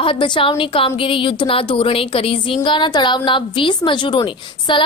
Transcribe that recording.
રાહત બચાવની કામગીરી યુદ્ધના ધોરણે કરી ઝીંગાના તળાવના 20 મજૂરોને.